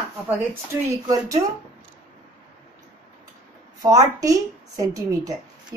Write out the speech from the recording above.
அப்போ H2 equal to 40 centimeter.